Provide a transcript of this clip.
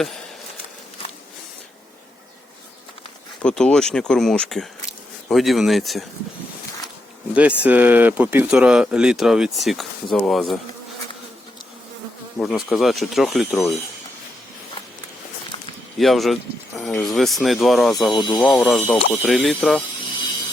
Потолочні кормушки, годівниці. Десь по 1,5 літра відсік залазить. Можна сказати, що 3-літрові. Я вже з весни два рази годував, раз дав по 3 літра.